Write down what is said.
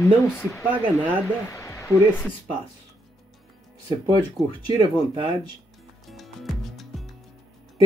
Não se paga nada por esse espaço. Você pode curtir à vontade.